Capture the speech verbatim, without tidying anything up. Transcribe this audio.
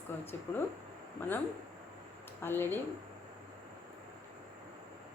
ఇప్పుడు మనం ఆల్రెడీ.